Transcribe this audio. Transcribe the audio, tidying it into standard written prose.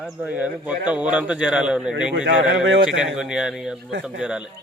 మొత్తం ఊరంతా జ్వరాలే ఉన్నాయి. డెంగ్యూ జ్వరాలు, చికెన్ గున్యా అని మొత్తం జ్వరాలే.